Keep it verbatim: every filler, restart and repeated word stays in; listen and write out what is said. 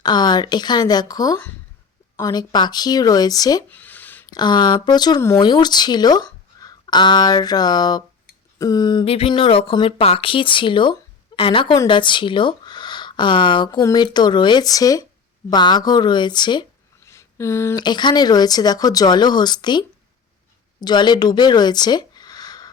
আর এখানে দেখো অনেক পাখি রয়েছে, প্রচুর ময়ূর ছিল, আর বিভিন্ন রকমের পাখি ছিল, অ্যানাকোন্ডা ছিল, কুমির তো রয়েছে, বাঘও রয়েছে। এখানে রয়েছে দেখো জলহস্তী, জলে ডুবে রয়েছে।